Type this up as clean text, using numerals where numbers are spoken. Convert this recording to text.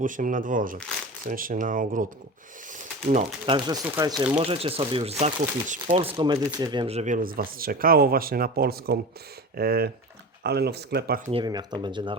Busiem na dworze, w sensie na ogródku. No, także słuchajcie, możecie sobie już zakupić polską edycję. Wiem, że wielu z Was czekało właśnie na polską, ale no w sklepach nie wiem, jak to będzie na